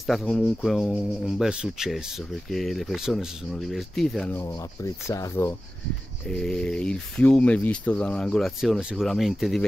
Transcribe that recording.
Stato comunque un bel successo perché le persone si sono divertite, hanno apprezzato il fiume visto da un'angolazione sicuramente diversa.